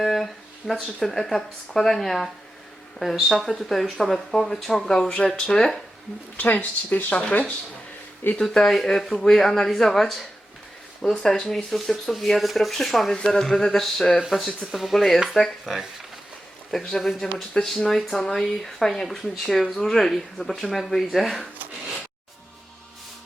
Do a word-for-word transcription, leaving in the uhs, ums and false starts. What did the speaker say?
Nadszedł ten etap składania e, szafy. Tutaj już Tomek powyciągał rzeczy, części tej szafy. I tutaj e, próbuję analizować, bo dostaliśmy instrukcję obsługi. Ja dopiero przyszłam, więc zaraz będę też e, patrzeć, co to w ogóle jest, tak? Tak. Także będziemy czytać. No i co? No i fajnie, jakbyśmy dzisiaj ją złożyli. Zobaczymy, jak wyjdzie.